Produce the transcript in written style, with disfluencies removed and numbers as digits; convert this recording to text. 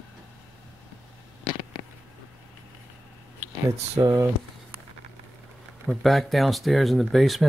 We're back downstairs in the basement.